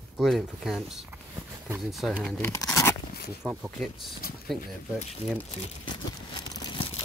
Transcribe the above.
Brilliant for camps. Comes in so handy. The front pockets, I think they're virtually empty.